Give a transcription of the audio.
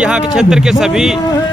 यहाँ के क्षेत्र के सभी।